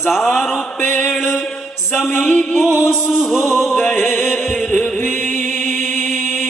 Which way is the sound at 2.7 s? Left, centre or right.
Left.